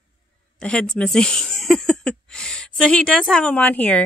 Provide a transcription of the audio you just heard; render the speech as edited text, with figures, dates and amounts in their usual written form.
The head's missing. So he does have them on here.